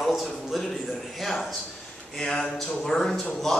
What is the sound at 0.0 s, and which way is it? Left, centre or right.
A man's voice, centre.